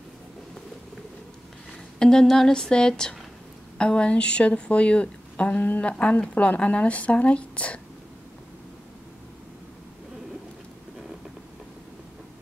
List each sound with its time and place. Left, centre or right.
2.0 s a woman's voice: centre